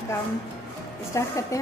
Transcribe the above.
काम स्टार्ट करते हैं।